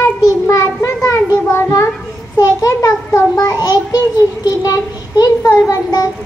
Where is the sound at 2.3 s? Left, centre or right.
Left.